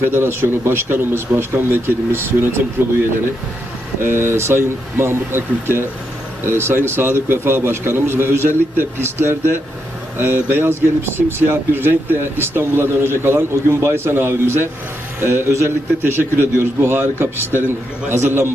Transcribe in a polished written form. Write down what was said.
Federasyonu Başkanımız, Başkan Vekilimiz, Yönetim Kurulu üyeleri, Sayın Mahmut Akülke, Sayın Sadık Vefa Başkanımız ve özellikle pistlerde beyaz gelip simsiyah bir renkle İstanbul'a dönecek olan Ogün Baysan abimize özellikle teşekkür ediyoruz. Bu harika pistlerin hazırlanması.